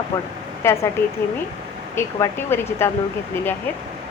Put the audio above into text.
पापड. त्यासाठी इथे मी एक वाटी वरीचे तांदूळ घेतलेले आहेत.